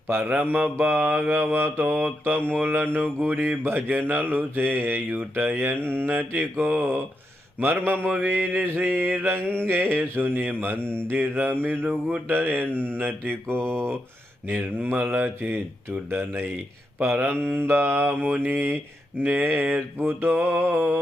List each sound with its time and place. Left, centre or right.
0.3 s speech: right
3.3 s mantra: right
6.1 s speech: right
7.6 s mantra: right
11.6 s speech: right
12.3 s mantra: right
14.6 s speech: right
17.0 s mantra: right